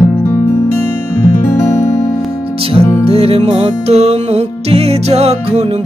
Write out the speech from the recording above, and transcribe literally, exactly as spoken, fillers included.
চাঁদের মতো মুখটি যখন।